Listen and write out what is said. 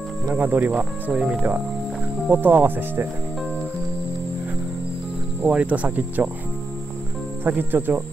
長撮りはそういう意味では音合わせして終わりと先っちょ。先っちょ。